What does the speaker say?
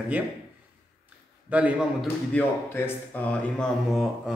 Energije. Dalje imamo drugi dio, to jest imamo